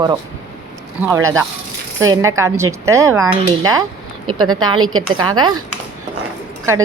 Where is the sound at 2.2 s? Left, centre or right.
Centre.